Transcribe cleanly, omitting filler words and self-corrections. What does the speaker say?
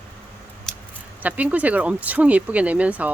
자, 핑크색을 엄청 예쁘게 내면서.